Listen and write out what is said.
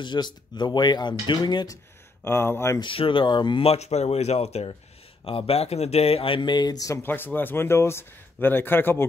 Is just the way I'm doing it. I'm sure there are much better ways out there. Back in the day, I made some plexiglass windows that I cut a couple